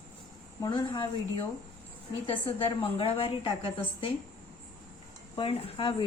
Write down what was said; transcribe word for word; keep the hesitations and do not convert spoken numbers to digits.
म्हणून हा व्हिडिओ मी तसं दर मंगळवारी टाकत असते, पण हा.